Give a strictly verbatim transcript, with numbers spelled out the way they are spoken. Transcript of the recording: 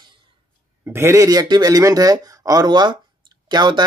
Very reactive element है और वह क्या होता है?